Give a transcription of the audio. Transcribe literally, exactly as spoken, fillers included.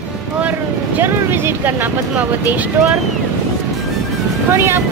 और ज़रूर विजिट करना पद्मावती स्टोर। और ये आपको।